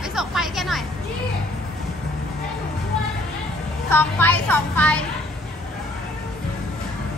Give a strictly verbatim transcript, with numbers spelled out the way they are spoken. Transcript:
ไปส่งไฟแกหน่อย ส่องไฟส่องไฟ